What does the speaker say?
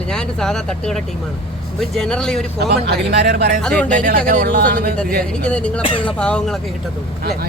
ഞാനൊരു സാധാ തട്ടുകട ടീമാണ്. ഒരു ജനറലി ഒരു കോമൺ. അഖിൽ മാരാർ പറയുന്ന സ്റ്റേറ്റ്മെന്റുകളൊക്കെ അതുകൊണ്ട് എനിക്ക് അങ്ങനെ ന്യൂസ് ഒന്നും ഉള്ളതാണെന്ന് കിട്ടത്തില്ല. എനിക്കത് നിങ്ങളെപ്പോലുള്ള പാവങ്ങളൊക്കെ കിട്ടത്തുള്ളൂ, അല്ലേ?